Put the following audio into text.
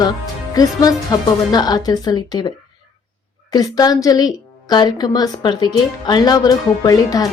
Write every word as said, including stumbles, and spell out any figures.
Christmas ಹಬ್ಬವನ್ನ ಆಚರಿಸಲಿದ್ದೇವೆ. ಕ್ರಿಸ್ತಾಂಜಲಿ ಕಾರ್ಯಕ್ರಮ ಸ್ಪರ್ಧೆಗೆ ಅಳ್ನಾವರ, ಹುಬ್ಬಳ್ಳಿ, ಧಾರವಾಡ.